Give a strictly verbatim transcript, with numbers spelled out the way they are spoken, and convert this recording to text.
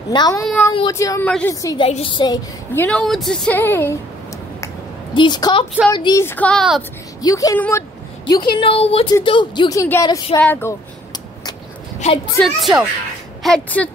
nine one one, what's your emergency? They just say, you know what to say. These cops are these cops. You can what you can know what to do. You can get a straggle. Head to toe. Head to